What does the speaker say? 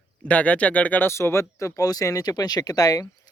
ढगाच्या गडगडासोबत पाऊस येण्याची पण शक्यता आहे.